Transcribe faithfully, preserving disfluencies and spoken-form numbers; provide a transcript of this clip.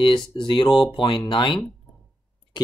Is zero point nine.